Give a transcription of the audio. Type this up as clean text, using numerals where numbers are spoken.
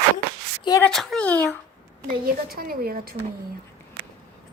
얘가 1000이에요. 네, 얘가 1000이고 얘가 2000이에요.